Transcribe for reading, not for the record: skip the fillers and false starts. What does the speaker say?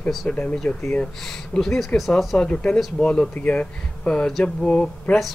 Damage होती है। दूसरी इसके साथ साथ जो टेनिस बॉल होती है, जब वो प्रेस।